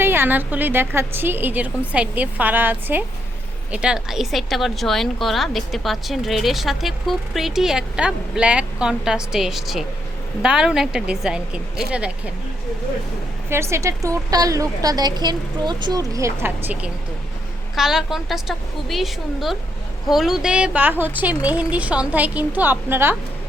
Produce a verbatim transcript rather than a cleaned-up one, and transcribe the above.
এই আনারকলি দেখাচ্ছি, এই যেরকম সাইড দিয়ে ফাড়া আছে, এটা এই সাইডটা আবার জয়েন করা দেখতে পাচ্ছেন। রেডের সাথে খুব প্রিটি একটা ব্ল্যাক কন্ট্রাস্টে এসছে, দারুণ একটা ডিজাইন কিন্তু। এটা দেখেন ফেয়ার্স, এটা টোটাল লুকটা দেখেন, প্রচুর ঘের থাকছে কিন্তু, কালার কন্ট্রাস্টটা খুবই সুন্দর। হলুদে বা হচ্ছে মেহেন্দি সন্ধ্যায় কিন্তু আপনারা।